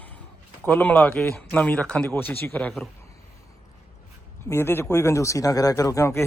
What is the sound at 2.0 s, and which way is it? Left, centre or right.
Speech, left.